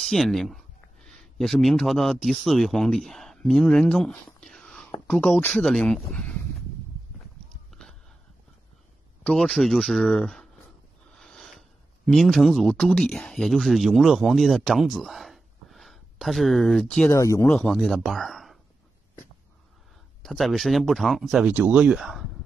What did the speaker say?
献陵，也是明朝的第四位皇帝明仁宗朱高炽的陵墓。朱高炽就是明成祖朱棣，也就是永乐皇帝的长子，他是接的永乐皇帝的班儿。他在位时间不长，在位9个月。